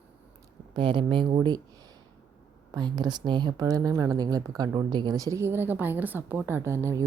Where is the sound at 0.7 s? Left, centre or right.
Centre.